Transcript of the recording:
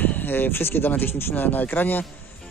Wszystkie dane techniczne na ekranie.